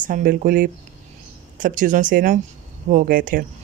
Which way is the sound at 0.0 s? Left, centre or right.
Right.